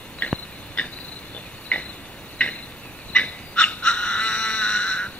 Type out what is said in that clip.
(no speech)